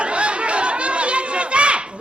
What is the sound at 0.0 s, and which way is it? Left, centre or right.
Chatter, right.